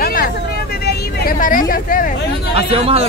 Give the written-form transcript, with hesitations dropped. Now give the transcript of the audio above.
¿Qué parece a ustedes? Así vamos a